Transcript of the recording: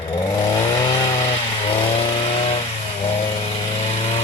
(no speech)